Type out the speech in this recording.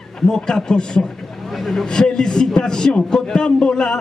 Mokakoswa. Félicitations, kotambola.